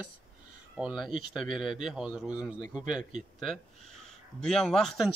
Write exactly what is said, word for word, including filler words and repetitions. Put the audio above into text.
Oldin ikkita beraydik, hozir o'zimizda ko'payib ketdi. Bu ham vaqtincha.